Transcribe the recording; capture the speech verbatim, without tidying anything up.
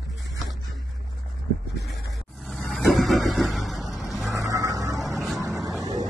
(no speech)